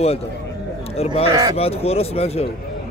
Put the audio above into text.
والده 4 7 كورة 7 نشاوي.